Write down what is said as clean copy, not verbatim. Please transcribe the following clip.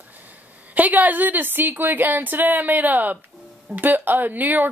Hey guys, it is CQuick, and today I made a New York